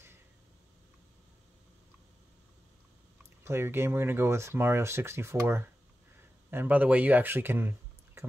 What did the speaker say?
Play your game. We're going to go with Mario 64. And by the way, you actually can come